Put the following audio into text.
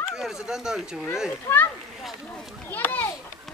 ཁྱོད་ཡར་སི་ཏན་ད་ལ་ཆེ་བ་ཨེ།